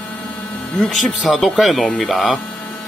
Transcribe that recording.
64도까지 나옵니다.